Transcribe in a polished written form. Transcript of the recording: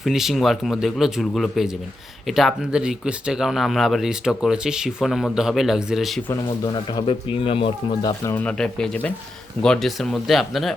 Finishing ওয়ার্কের মধ্যে এগুলো ঝুলগুলো পেয়ে যাবেন। এটা আপনাদের রিকোয়েস্টের কারণে আমরা আবার রিস্টক করেছি। শিফনের মধ্যে হবে, লাক্সারি শিফনের মধ্যে ওনাটা হবে, প্রিমিয়াম ওয়ার্কের মধ্যে আপনার ওনাটা পেয়ে যাবেন। গর্জেসের মধ্যে আপনারা।